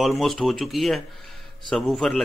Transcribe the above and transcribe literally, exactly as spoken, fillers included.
Almost हो चुकी है, सबवूफर।